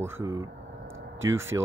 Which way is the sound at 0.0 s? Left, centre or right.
Centre.